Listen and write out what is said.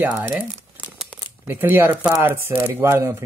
Chiare. Le clear parts riguardano.